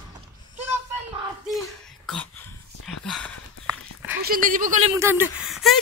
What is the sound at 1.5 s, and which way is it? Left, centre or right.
Throat clearing, centre.